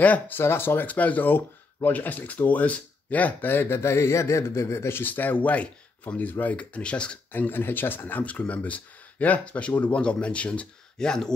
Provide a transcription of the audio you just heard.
Yeah, so that's how I exposed it all. Roger Essex daughters. Yeah, they should stay away from these rogue NHS and ambulance crew members. Yeah, especially all the ones I've mentioned. Yeah, and